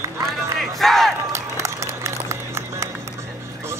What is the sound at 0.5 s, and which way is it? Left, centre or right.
Battle cry, centre.